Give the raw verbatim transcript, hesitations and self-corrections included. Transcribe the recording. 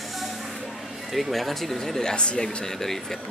Jadi kebanyakan sih biasanya dari Asia, biasanya dari Vietnam.